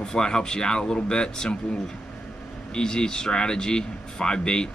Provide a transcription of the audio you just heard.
Hopefully that helps you out a little bit. Simple, easy strategy. 5 bait.